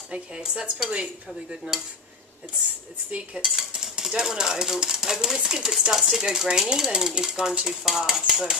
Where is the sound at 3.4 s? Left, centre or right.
Centre.